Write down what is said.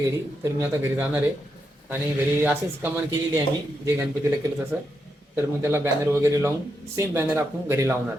घरी. तर मी आता घरी जाणार आहे आणि घरी असेच कमान केलेली आहे आम्ही, जे गणपतीला केलं तसं. तर मग त्याला बॅनर वगैरे लावून सेम बॅनर आपण घरी लावणार.